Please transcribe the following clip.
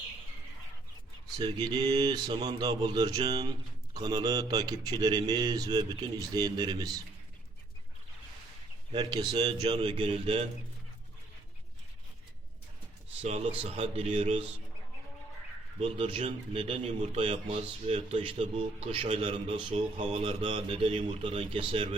Sevgili Samandağ Bıldırcın kanalı takipçilerimiz ve bütün izleyenlerimiz, herkese can ve gönülden sağlık, sıhhat diliyoruz. Bıldırcın neden yumurta yapmaz veyahut da işte bu kış aylarında soğuk havalarda neden yumurtadan keser?